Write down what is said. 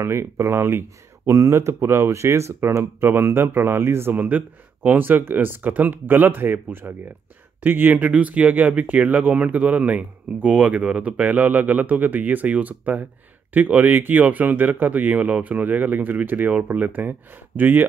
प्रणाली, उन्नत पुरावशेष प्रबंधन प्रणाली से संबंधित कौन सा कथन गलत है, ये पूछा गया है। ठीक, ये इंट्रोड्यूस किया गया अभी केरला गवर्नमेंट के द्वारा, नहीं गोवा के द्वारा। तो पहला वाला गलत हो गया, तो ये सही हो सकता है। ठीक, और एक ही ऑप्शन में दे रखा तो यही वाला ऑप्शन हो जाएगा, लेकिन फिर भी चलिए और पढ़ लेते हैं। जो ये